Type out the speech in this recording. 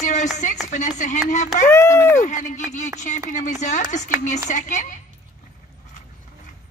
06, Vanessa Henheffer. I'm going to go ahead and give you champion and reserve. Just give me a second.